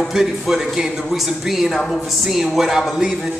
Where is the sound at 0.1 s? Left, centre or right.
Centre.